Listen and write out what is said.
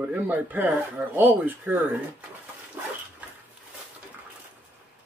But in my pack, I always carry